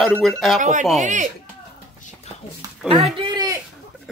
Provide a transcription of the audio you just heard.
With Apple phone. I did it. I did it.